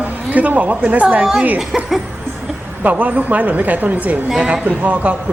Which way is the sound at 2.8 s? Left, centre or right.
Right.